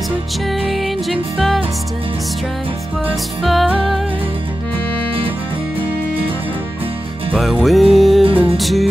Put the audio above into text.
Were changing fast and strength was fine. By women to.